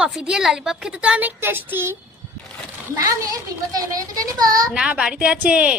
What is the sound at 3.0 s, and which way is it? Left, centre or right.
A child's voice, right.